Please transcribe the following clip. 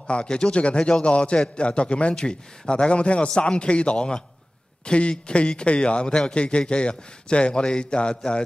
嚇，其中最近睇咗個即係documentary 啊，大家有冇聽過3K 黨啊？KKK 啊，有冇聽過 KKK 啊？即係我哋。